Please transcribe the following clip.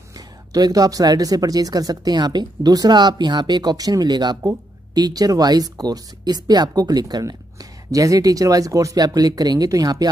तो एक तो आप स्लाइडर से परचेज कर सकते हैं यहाँ पे, दूसरा आप यहाँ पे एक ऑप्शन मिलेगा आपको teacher wise course, इस पे आपको क्लिक करना है। जैसे ही teacher wise course पे आप क्लिक करेंगे तो यहाँ पे।